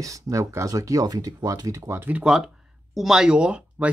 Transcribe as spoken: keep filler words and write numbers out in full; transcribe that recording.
né? O caso aqui, ó, vinte e quatro, vinte e quatro, vinte e quatro. O maior vai